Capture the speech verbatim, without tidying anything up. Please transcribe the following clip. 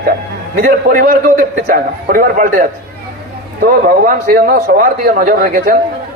চায়, নিজের পরিবারকেও দেখতে চায় না, পরিবার পাল্টে যাচ্ছে। তো ভগবান সেই জন্য সবার দিকে নজর রেখেছেন।